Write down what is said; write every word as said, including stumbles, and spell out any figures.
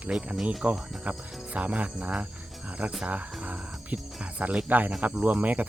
เล็กอันนี้ก็นะครับสามารถนะอ่ารักษาอ่าพิษอ่าสัตว์เล็กได้นะครับ รวมแม้กระ